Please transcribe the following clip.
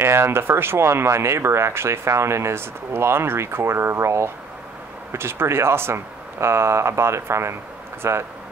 And the first one my neighbor actually found in his laundry quarter roll, which is pretty awesome. I bought it from him because I